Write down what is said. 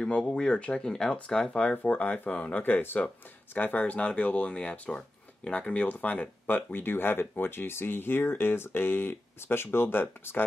Mobile, we are checking out Skyfire for iPhone. Okay, so Skyfire is not available in the App Store. You're not going to be able to find it, but we do have it. What you see here is a special build that